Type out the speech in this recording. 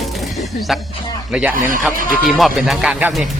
สักระยะหนึ่งครับพิธีมอบเป็นทางการครับนี่